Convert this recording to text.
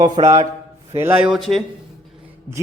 ફફડાટ ફેલાયો છે.